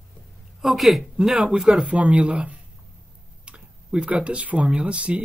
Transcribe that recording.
Okay, now we've got a formula. We've got this formula, C